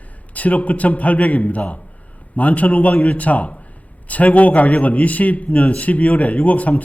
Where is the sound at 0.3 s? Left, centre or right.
Left.